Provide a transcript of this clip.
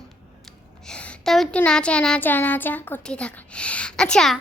তবে একটু নাচা নাচা নাচা করতেই থাকা। আচ্ছা।